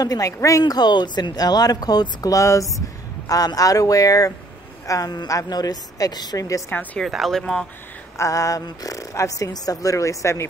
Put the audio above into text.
Something like raincoats and a lot of coats, gloves, outerwear. I've noticed extreme discounts here at the outlet mall. I've seen stuff literally 70%